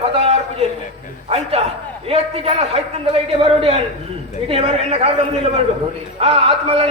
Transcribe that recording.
16 ಪೂಜೆ ಅಂಚ ಏತ್ತು ಜನ ಸೈತಂದಲ ಇಡೀ ಬರೋಡಿ, ಇಡೀ ಬರೋ ಎನ್ನ ಕಾಲದ ಮುಂದೆ ಬರೋಡು ಆ ಆತ್ಮಲ್ಲ.